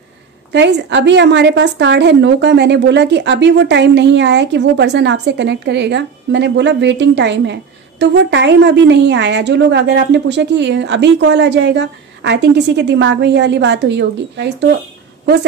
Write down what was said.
Guys अभी हमारे पास card है नो का। मैंने बोला कि अभी वो टाइम नहीं आया कि वो पर्सन आपसे कनेक्ट करेगा, मैंने बोला वेटिंग टाइम है, तो वो टाइम अभी नहीं आया। जो लोग, अगर आपने पूछा कि अभी कॉल आ जाएगा, I think किसी के दिमाग में ये वाली बात हुई होगी गाइज, तो हो।